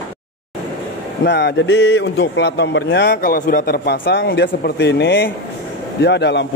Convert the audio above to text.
Nah, jadi untuk plat nomornya kalau sudah terpasang dia seperti ini. Dia ada lampu.